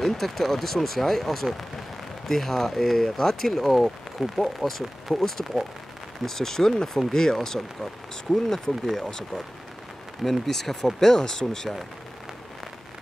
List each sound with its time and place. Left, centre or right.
0.0 s speech: centre
8.8 s speech: centre
10.2 s speech: centre